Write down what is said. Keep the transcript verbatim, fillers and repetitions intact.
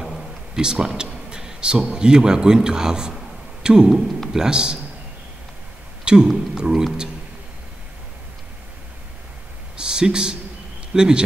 B squared. So here we are going to have two plus two root six. Let me just